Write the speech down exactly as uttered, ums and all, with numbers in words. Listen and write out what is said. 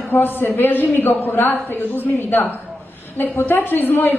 Kose, veži mi ga oko vrata i oduzmi mi dah. Nek poteče iz mojih.